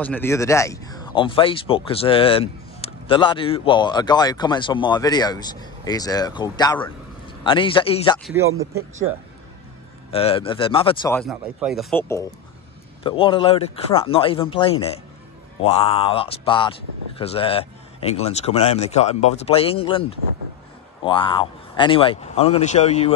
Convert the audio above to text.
It the other day on Facebook because the lad who, well, a guy who comments on my videos is called Darren, and he's actually on the picture of them advertising that they play the football. But what a load of crap, not even playing it. Wow, that's bad, because England's coming home and they can't even bother to play England. Wow. Anyway, I'm going to show you.